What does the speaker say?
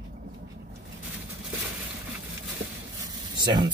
Sounds